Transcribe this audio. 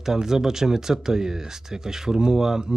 Zobaczymy, co to jest. Jakaś formuła.